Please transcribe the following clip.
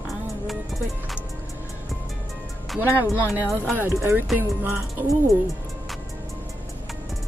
On real quick. When I have long nails, I gotta do everything with my, ooh.